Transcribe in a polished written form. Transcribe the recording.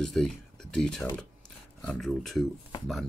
Is the detailed AndRule 2 manual.